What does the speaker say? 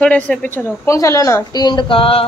थोड़े से पीछे जाओ। कौन सा लेना? टींड का।